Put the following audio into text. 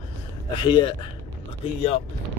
احياء نقية.